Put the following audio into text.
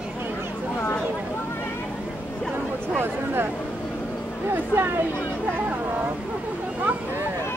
真不错，真的，没有下雨，太好了。